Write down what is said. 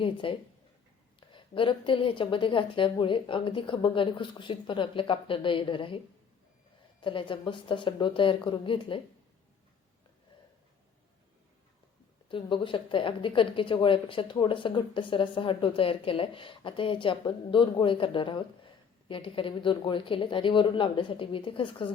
घ्यायचा आहे. गरम तेल ह्याच्यामध्ये घातल्यामुळे अगदी खमंग आणि खुसखुशीतपणा आपल्या कापण्यांना येणार आहे. त्याला याचा मस्त असा डो तयार करून घेतलाय. तुम्ही बघू शकताय अगदी कणकेच्या गोळ्यापेक्षा थोडासा घट्टसर असा हा डो तयार केलाय. आता ह्याचे आपण 2 गोळे करणार आहोत. या ठिकाणी मी 2 गोळे केलेत आणि वरून लावण्यासाठी मी इथे खसखस.